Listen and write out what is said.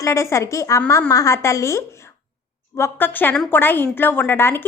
మాట్లాడేసరికి అమ్మ మహాతల్లి, ఒక్క క్షణం కూడా ఇంట్లో ఉండడానికి